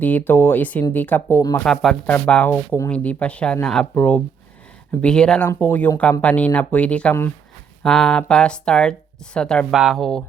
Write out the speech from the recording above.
Dito is hindi ka po makapagtrabaho kung hindi pa siya na-approve. Bihira lang po yung company na pwede kang pa-start sa trabaho.